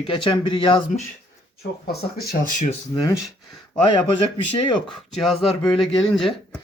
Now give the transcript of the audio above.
Geçen biri yazmış. Çok pasaklı çalışıyorsun demiş. Ay, yapacak bir şey yok. Cihazlar böyle gelince.